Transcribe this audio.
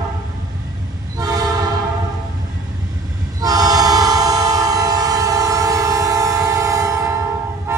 (no speech)